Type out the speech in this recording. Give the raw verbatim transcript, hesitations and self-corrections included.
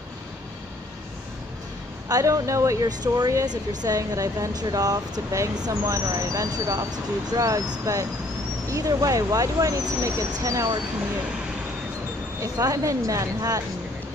I don't know what your story is if you're saying that I ventured off to bang someone or I ventured off to do drugs, but either way, why do I need to make a ten hour commute? If I'm in Manhattan,